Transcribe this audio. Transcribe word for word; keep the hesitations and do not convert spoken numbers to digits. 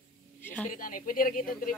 Street ani, pwede ra kita diri.